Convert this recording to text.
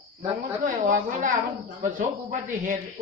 หม่องมันเคยออกเวลามันประสบอุบัติเหตุ